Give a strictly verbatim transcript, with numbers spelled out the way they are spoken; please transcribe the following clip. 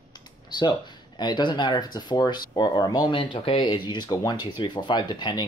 So it doesn't matter if it's a force or, or a moment, okay? You just go one, two, three, four, five, depending.